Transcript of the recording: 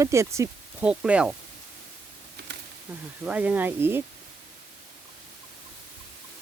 76แล้ว ว่ายังไงอีก